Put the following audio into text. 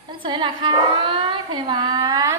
มันสวยเหรอคะไข่หวาน